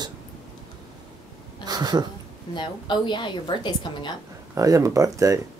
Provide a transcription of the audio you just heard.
No. Oh, yeah, your birthday's coming up. Oh, yeah, my birthday.